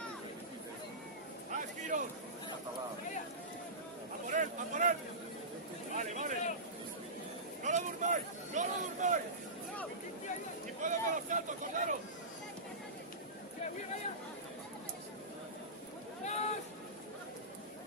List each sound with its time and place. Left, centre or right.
1.9 s speech: right
4.4 s speech: right
5.9 s speech: right
7.6 s speech: right
10.8 s speech: right
16.3 s speech: left